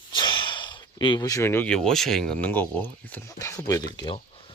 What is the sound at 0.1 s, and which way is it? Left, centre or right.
Speech, centre.